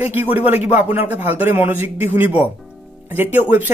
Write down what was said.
কি কৰিব লাগিব, আপোনালোকে ভালদৰে মনোযোগ দি শুনিব। যেতিয়া ৱেবছাইট।